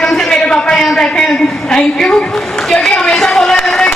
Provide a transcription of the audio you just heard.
से मेरे पापा यहाँ बैठे हैं, thank you, क्योंकि हमेशा बोला जाता है।